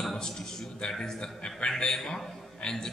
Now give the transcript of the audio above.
Nervous tissue, that is the ependyma and the